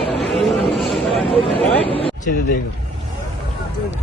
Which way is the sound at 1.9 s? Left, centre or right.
Left.